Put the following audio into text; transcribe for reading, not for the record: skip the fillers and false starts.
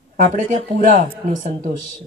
આપણે ત્યાં પૂરાનો સંતોષ છે.